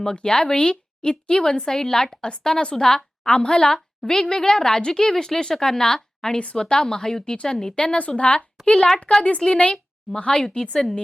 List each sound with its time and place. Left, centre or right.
0.0 s a woman's voice: left
8.1 s a woman's voice: left